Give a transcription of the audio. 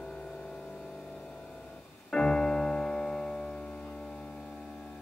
(no speech)